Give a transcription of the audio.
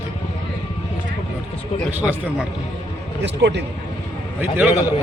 ಎಷ್ಟು ರಸ್ತೆ ಮಾಡ್ತೀವಿ. ಎಷ್ಟು ಕೋಟಿ? ಐತೆ, ಹೇಳೋದಲ್ಲ.